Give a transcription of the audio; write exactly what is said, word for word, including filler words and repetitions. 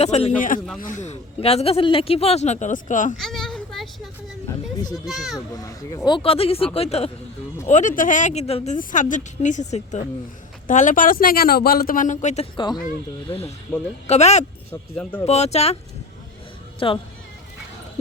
গাছালি নিয়ে নাম জানতে হবে। গাছ গাছালি নিয়ে কি পড়াশোনা করস ক? আমি এখন পড়াশোনা করলাম। আমি কৃষি বিশেষজ্ঞ না, ঠিক আছে? ও কত কিছু কইতো। ওরে তো হ্যাঁ, কি তো তুই সাবজেক্ট নিছিস তো, তাহলে পারস না কেন বলো তো? মানে কইতো ক। না জানতে হবে, তাই না? বলো। কবে? সব কি জানতে হবে? পচা চল।